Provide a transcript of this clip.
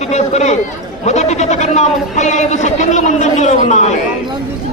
చేసుకుని మొదటి జత కన్నా 35 సెకండ్లు ముందంజలో ఉన్నాయి.